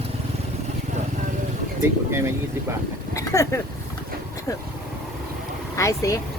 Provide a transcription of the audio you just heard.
พริกไงมา20 บาท ขายสิ